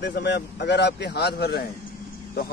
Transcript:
समय अगर आपके हाथ भर रहे हैं तो।